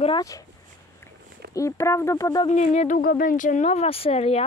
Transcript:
Grać. I prawdopodobnie niedługo będzie nowa seria.